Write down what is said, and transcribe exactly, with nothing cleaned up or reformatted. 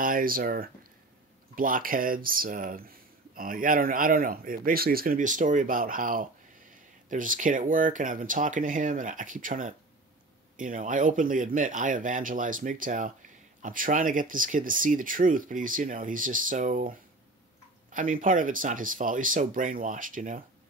Guys are blockheads. Uh, uh, yeah, I don't know. I don't know. It, basically, it's gonna be a story about how there's this kid at work, and I've been talking to him, and I, I keep trying to, you know, I openly admit I evangelized M G T O W. I'm trying to get this kid to see the truth, but he's, you know, he's just so, I mean, part of it's not his fault. He's so brainwashed, you know.